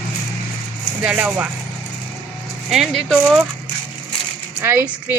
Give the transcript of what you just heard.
Dalawa. And ito, ice cream.